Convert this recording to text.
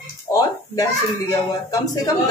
और लहसुन लिया हुआ है। कम से कम।